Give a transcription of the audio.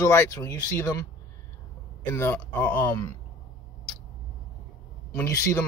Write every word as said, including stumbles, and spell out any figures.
Israelites, when you see them in the uh, um, when you see them.